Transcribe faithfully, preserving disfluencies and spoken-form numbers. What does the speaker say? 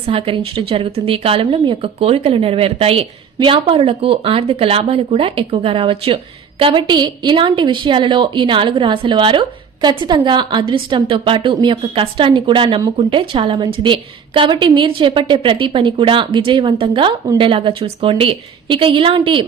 సహకరించడం జరుగుతుంది. ఈ కాలంలో మీ యొక్క కోరికలు నెరవేరుతాయి. వ్యాపారులకు ఆర్థిక లాభాలు కూడా ఎక్కువగా రావచ్చు. కాబట్టి ఇలాంటి విషయాలలో ఈ నాలుగు రాశుల వారు ఖచ్చితంగా అదృష్టంతో పాటు మీ యొక్క కష్టాన్ని కూడా నమ్ముకుంటే చాలా మంచిది. కాబట్టి మీరు చేపట్టే ప్రతి పని కూడా విజయవంతంగా ఉండేలాగా చూసుకోండి. ఇక ఇలాంటి.